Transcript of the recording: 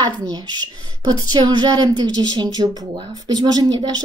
Padniesz pod ciężarem tych 10 buław. Być może nie dasz